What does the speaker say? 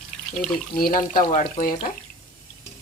ఇది నీళ్ళంతా వాడిపోయాక.